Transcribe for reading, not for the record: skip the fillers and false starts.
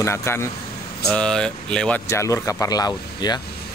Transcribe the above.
Menggunakan lewat jalur kapal laut ya.